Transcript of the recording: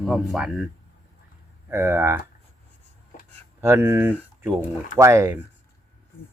ความฝัน เพิ่นจูงควาย